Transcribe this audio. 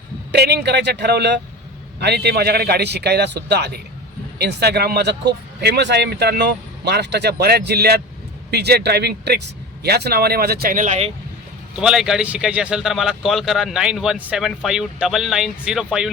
Training करायचं ठरवलं आणि ते माझ्याकडे गाडी शिकायला सुद्धा आले. इंस्टाग्राम माझं खूप फेमस आहे मित्रांनो. महाराष्ट्राच्या बऱ्याच जिल्ह्यात PJ driving tricks याच नावाने माझं चॅनल आहे. तुम्हाला एक गाडी शिकायची असेल तर मला कॉल करा 91759905.